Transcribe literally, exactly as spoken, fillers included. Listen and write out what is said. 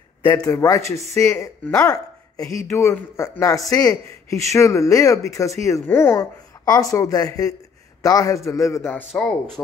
That the righteous sin not, and he doeth not sin, he surely live, because he is warned also that he, thou hast delivered thy soul. So.